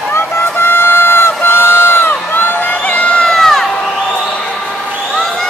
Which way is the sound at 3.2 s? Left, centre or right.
Centre.